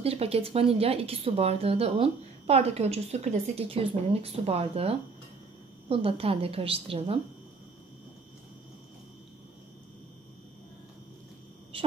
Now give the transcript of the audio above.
Bir paket vanilya, 2 su bardağı da un. Bardak ölçüsü klasik 200 milimlik su bardağı. Bunu da telde karıştıralım. Şu